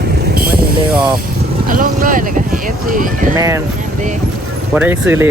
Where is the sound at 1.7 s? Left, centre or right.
Right.